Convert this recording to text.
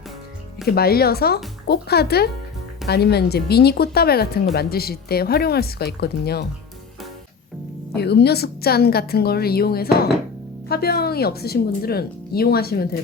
이렇게 말려서 꽃카드 아니면 이제 미니 꽃다발 같은 걸 만드실 때 활용할 수가 있거든요. 이 음료수잔 같은 거를 이용해서 화병이 없으신 분들은 이용하시면 될